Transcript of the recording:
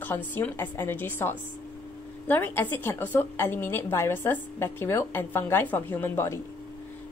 Consumed as energy source. Lauric acid can also eliminate viruses, bacteria, and fungi from human body.